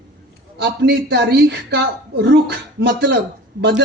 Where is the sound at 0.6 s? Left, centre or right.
Right.